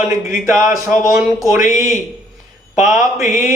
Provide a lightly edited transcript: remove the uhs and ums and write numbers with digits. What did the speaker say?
গীতা শ্রবণ করেই পাপহীন।